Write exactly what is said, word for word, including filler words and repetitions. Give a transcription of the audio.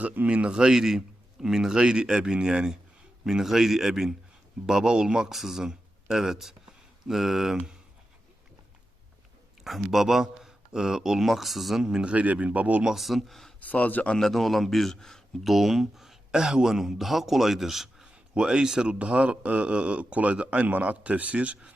Min gayri min gayri ebin yani min gayri ebin, baba olmaksızın. Evet. Ee, baba e, olmaksızın, min gayri ebin, baba olmaksızın sadece anneden olan bir doğum ehvenu, daha kolaydır. Ve eyseru, daha e, e, kolaydır. Aynı mana tefsir.